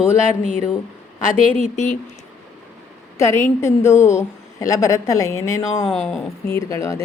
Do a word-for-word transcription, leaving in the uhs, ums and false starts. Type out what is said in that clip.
Solar ನೀರು, ಅದೇ ರೀತಿ ಕರೆಂಟಿಂದು ಎಲ್ಲ ಬರುತ್ತಲ್ಲ ಏನೇನೋ ನೀರುಗಳು.